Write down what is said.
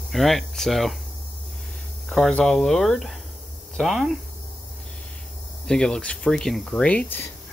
All right, so car's all lowered. It's on. I think it looks freaking great.